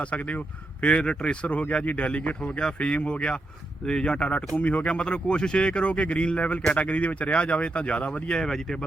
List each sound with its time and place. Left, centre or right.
0.8 s speech: left